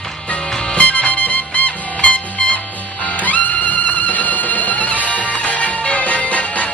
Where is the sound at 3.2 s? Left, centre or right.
Left.